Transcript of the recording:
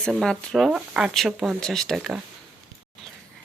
মাত্র 850 টাকা।